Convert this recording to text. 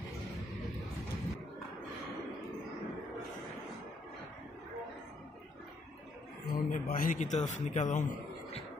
और मैं बाहर की तरफ निकल रहा हूँ।